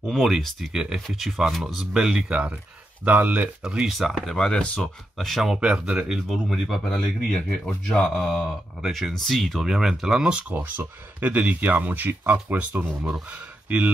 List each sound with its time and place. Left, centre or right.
0.1 s speech: centre
3.1 s speech: right
3.6 s speech: centre
4.0 s speech: centre
5.3 s speech: centre
5.6 s speech: centre
6.3 s speech: centre
8.3 s speech: centre
11.1 s speech: right